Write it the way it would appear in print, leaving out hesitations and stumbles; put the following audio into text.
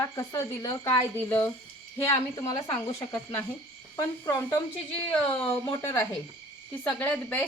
कसं दिलं, काय दिलं हे आम्ही तुम्हाला सांगू शकत नाही, पण क्रॉम्प्टनची जी मोटर आहे ती सगळ्यात बेस्ट.